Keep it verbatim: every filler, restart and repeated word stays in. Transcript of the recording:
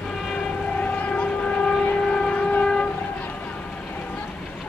(no speech)